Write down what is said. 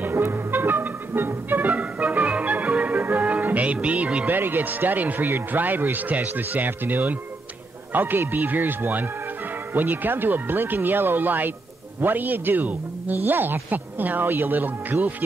Hey, Beav, we better get studying for your driver's test this afternoon. Okay, Beav, here's one. When you come to a blinking yellow light, what do you do? Yes. No, you little goof.